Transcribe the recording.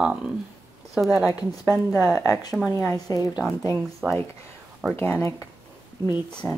So that I can spend the extra money I saved on things like organic meats.